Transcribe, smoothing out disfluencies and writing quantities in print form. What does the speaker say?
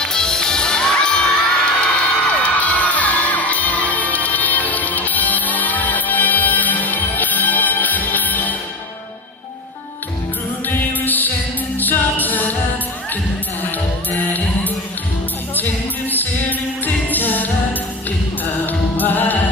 รู้ไหมว่าฉันนั้นชอบเธอขนาดไหน ถึงกับเสียหนึ่งที่เธอคิดเอาไว้